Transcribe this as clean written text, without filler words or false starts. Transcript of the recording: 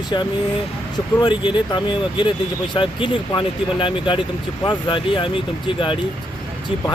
दिवशी आम्ही शुक्रवारी गेले, तर आम्ही गेले त्यांचे पैसे, साहेब केली का पाहणी? ती म्हणले, आम्ही गाडी तुमची पास झाली, आम्ही तुमची गाडीची.